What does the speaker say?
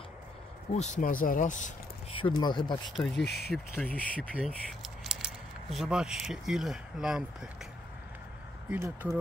Ósma zaraz, siódma chyba 40, 45. Zobaczcie, ile lampek. Ile tu.